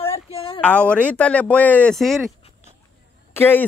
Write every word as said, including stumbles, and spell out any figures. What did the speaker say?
Ahorita les voy a decir qué.